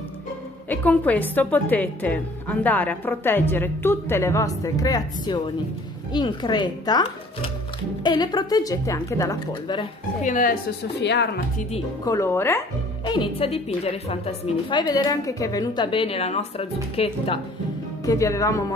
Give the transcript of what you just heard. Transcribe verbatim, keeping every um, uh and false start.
E con questo potete andare a proteggere tutte le vostre creazioni in creta e le proteggete anche dalla polvere. Quindi adesso Sofia, armati di colore e inizia a dipingere i fantasmini. Fai vedere anche che è venuta bene la nostra zucchetta che vi avevamo mostrato.